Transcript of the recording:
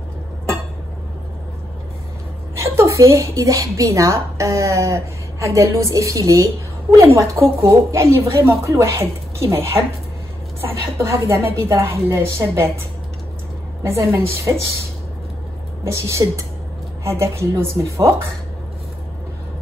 نحطو فيه إذا حبينا هكذا اللوز effilé ولا noix de coco، يعني vraiment كل واحد كيما يحب. بصح نحطو هكذا ما بيد راه الشربات مازال ما نشفتش باش يشد هذاك اللوز من الفوق.